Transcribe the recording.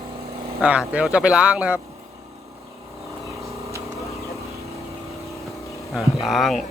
เดี๋ยวจะไปล้างนะครับ ล้าง